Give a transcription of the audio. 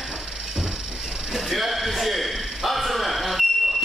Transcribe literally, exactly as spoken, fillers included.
Пять мячей. Ацуме.